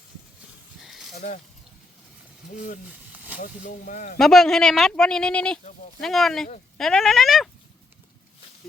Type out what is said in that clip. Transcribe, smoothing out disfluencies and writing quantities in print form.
เอาเลย มื้ออื่นเขาสิลงมา มาเบิ่งให้แน่ มัดบ่นี่ นี่ นี่ นี่ นางงอนนี่ เร็วๆๆๆ